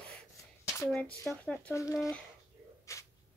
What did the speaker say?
The red stuff that's on there.